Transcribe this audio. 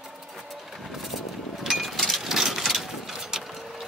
(no speech)